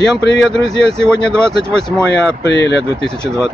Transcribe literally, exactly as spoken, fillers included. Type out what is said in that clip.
Всем привет, друзья! Сегодня двадцать восьмое апреля две тысячи двадцатого.